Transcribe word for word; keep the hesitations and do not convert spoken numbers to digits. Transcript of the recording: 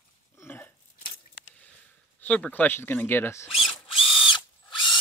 Slurper Clutch is gonna get us.